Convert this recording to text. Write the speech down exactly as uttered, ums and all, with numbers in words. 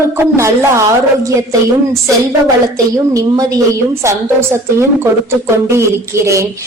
நல்ல ஆரோக்கியத்தையும் செல்வ வளத்தையும் நிம்மதியையும் சந்தோஷத்தையும் கொடுத்து கொண்டு இருக்கிறேன்.